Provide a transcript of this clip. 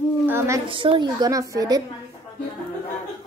Maxwell, you gonna feed it?